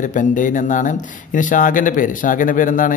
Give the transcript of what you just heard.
പെന്റൈൻ എന്നാണ്. ഇനി ശാഖന്റെ പേരെന്താണ്?